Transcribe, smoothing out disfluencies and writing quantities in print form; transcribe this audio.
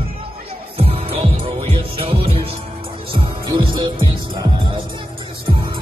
Gonna roll your shoulders, do the slip and slide.